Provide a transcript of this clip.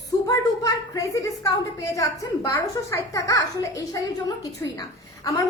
Super duper crazy ডিসকাউন্টে পেয়ে যাচ্ছেন 1260 টাকা। আসলে এই শাড়ির জন্য কিছুই না আমার।